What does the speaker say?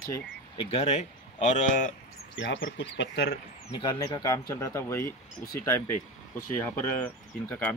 एक घर है और यहाँ पर कुछ पत्थर निकालने का काम चल रहा था, वही उसी टाइम पे कुछ यहाँ पर इनका काम।